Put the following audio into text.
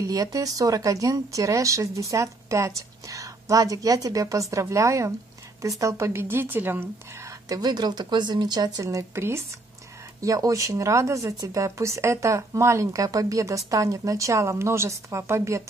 Билеты 41-65. Владик, я тебя поздравляю. Ты стал победителем. Ты выиграл такой замечательный приз. Я очень рада за тебя. Пусть эта маленькая победа станет началом множества побед.